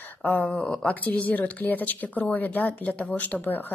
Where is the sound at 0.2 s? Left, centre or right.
Left.